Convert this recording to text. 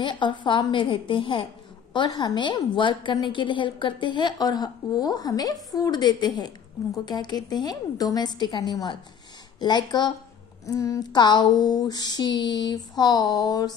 और फार्म में रहते हैं और हमें वर्क करने के लिए हेल्प करते हैं और वो हमें फूड देते हैं, उनको क्या कहते हैं? Domestic animal. Like cow, sheep, horse.